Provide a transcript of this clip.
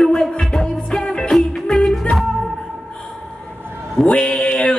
Away, waves can't keep me down. Well,